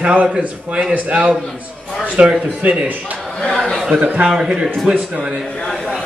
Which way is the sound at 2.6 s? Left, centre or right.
Right.